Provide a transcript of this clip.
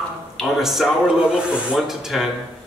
On a sour level from 1 to 10,